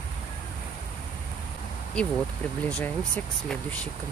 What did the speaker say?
И вот приближаемся к следующей.